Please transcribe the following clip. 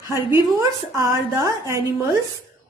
Herbivores are the animals